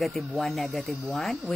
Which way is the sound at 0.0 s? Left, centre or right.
Centre.